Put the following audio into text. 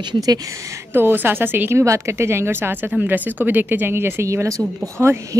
से। तो साथ साथ सेल की भी बात करते जाएंगे और साथ साथ हम ड्रेसेस को भी देखते जाएंगे। जैसे ये वाला सूट बहुत ही